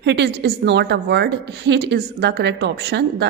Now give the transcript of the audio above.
Hit is not a word. Hit is the correct option. The